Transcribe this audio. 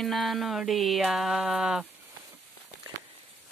ನುಡಿಯ.